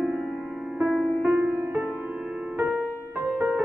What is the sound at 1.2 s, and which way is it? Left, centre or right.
Music, right.